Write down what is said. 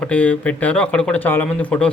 ఒకటి పెట్టారు. అక్కడ కూడా చాలా మంది ఫొటోస్.